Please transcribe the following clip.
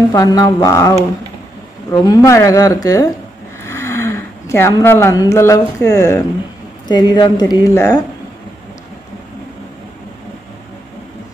பண்ணால் வாவ், ரொம்ப அழகாக இருக்குது. கேமராவில் அந்த அளவுக்கு தெரியுதான்னு தெரியல.